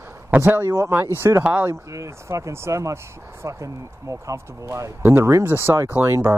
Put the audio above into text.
I'll tell you what, mate, you suit a Harley. Dude, it's fucking so much fucking more comfortable, eh? And the rims are so clean, bro.